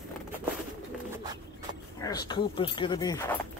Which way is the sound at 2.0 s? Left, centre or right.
Centre.